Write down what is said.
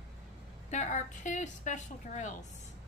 There are two special drills.